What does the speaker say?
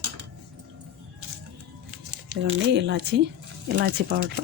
ఇదిగోండి ఇలాచీ పౌడర్.